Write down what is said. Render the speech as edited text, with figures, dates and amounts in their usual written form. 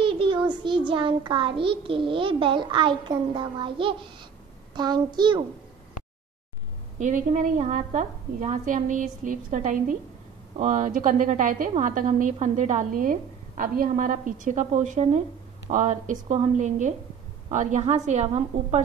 Video की जानकारी के लिए बेल आइकन दबाइए। Thank you. ये देखिए मैंने यहाँ तक, यहाँ से हमने ये स्लीव्स घटाई थी और जो कंधे घटाए थे वहाँ तक हमने ये फंदे डाल लिए। अब ये हमारा पीछे का पोर्शन है और इसको हम लेंगे और यहाँ से अब हम ऊपर।